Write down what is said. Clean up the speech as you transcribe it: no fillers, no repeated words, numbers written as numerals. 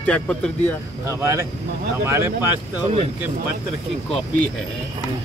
त्याग पत्र दिया। हमारे पास तो उनके पत्र की कॉपी है।